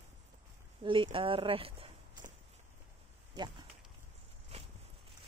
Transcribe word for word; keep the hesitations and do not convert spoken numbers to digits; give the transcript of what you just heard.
Li- uh, recht. Ja.